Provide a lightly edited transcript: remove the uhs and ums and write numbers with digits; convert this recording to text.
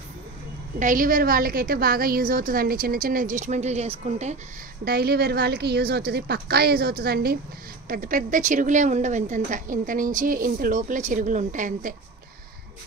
Daily wear వాళ్ళకైతే బాగా use అవుతుందండి. చిన్న చిన్న అడ్జస్ట్మెంట్లు చేసుకుంటే డైలీ వేర్ వాళ్ళకి యూజ్ అవుతుంది, పక్కా యూజ్ అవుతుందండి. పెద్ద పెద్ద చిరుగులే ఉండవు, ఇంతంత ఇంత నుంచి ఇంత లోపల చిరుగులు ఉంటాయి అంతే.